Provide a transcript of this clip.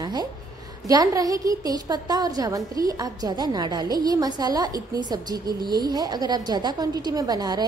है। ध्यान रहे कि तेज पत्ता और जावंत्री आप ज़्यादा ना डालें, ये मसाला इतनी सब्जी के लिए ही है। अगर आप ज़्यादा क्वांटिटी में बना रहे